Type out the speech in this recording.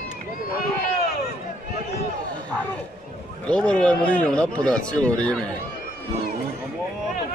Dobar ovaj Mourinho napada cijelo vrijeme.